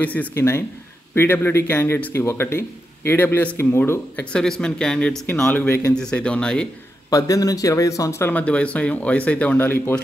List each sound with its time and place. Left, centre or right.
0.0 s speech: left
1.1 s speech: left
4.2 s speech: centre
7.1 s speech: left
8.3 s speech: centre